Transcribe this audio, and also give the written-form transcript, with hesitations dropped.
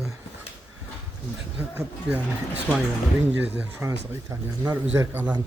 Hep yani İspanyollar, İngilizler, Fransızlar, İtalyanlar özel alan.